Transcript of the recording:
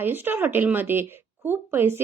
5 star हॉटेलमध्ये खूप पैसे.